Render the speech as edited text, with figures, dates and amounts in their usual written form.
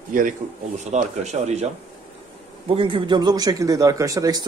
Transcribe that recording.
Gerek olursa da arkadaşı arayacağım. Bugünkü videomuz da bu şekildeydi arkadaşlar. Ekstra